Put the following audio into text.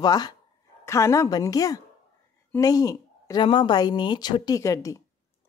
वाह, खाना बन गया? नहीं, रमाबाई ने छुट्टी कर दी।